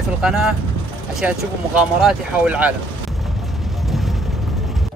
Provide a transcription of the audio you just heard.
في القناة عشان تشوفوا مغامراتي حول العالم.